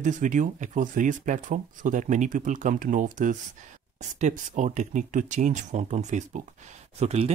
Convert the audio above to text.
This video across various platforms so that many people come to know of this steps or technique to change font on Facebook. So till then.